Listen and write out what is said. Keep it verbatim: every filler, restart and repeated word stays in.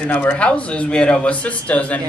In our houses where our sisters and